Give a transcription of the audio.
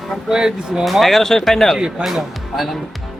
করে দিছি মামা। 1100 final. জি, ফাইনাল। ফাইনাল।